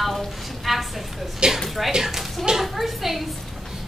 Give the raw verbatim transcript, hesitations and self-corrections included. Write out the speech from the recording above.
To access those features, right? So one of the first things